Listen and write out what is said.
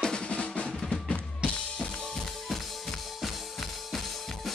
(no speech)